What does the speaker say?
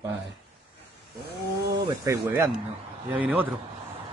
Compadre. Oh, me estáis hueveando. Ya viene otro.